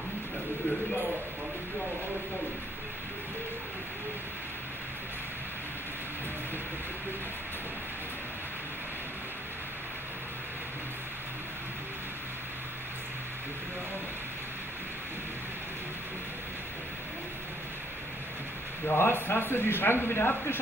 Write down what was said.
Ja, hast du die Schranke wieder abgeschaltet?